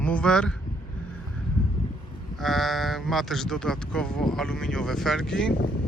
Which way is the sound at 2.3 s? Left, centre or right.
Centre.